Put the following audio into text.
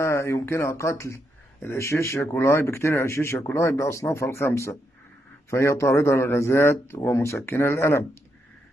يمكنها قتل ال Escherichia coli، بكتيريا Escherichia coli بأصنافها الخمسة، فهي طاردة للغازات ومسكنة للألم.